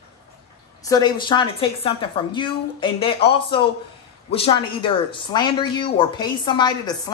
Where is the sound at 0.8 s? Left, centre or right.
Centre.